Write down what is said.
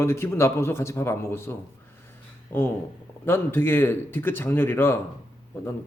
근데 기분 나빠서 같이 밥 안 먹었어. 난 되게 뒤끝 장렬이라 난.